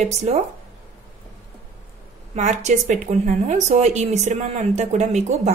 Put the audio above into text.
షేప్స్లో mark చేసి పెట్టుకుంటున్నాను. So ఈ మిశ్రమం అంతా కూడా మీకు